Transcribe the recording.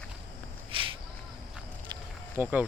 পোকা।